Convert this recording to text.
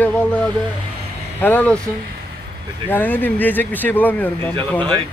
Vallahi abi helal olsun. Yani ne diyeyim, diyecek bir şey bulamıyorum ben bu konuda.